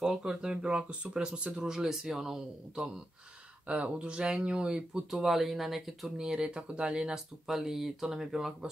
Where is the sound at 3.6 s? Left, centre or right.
Right.